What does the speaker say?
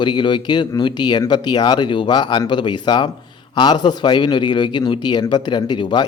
ഒരു കിലോയ്ക്ക് 186 രൂപ 50 പൈസ. RSS 5-ന് ഒരു കിലോയ്ക്ക് 182 രൂപ.